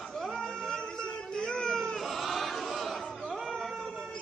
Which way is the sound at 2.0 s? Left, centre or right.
Centre.